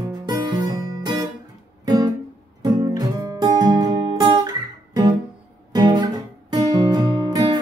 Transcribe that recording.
(no speech)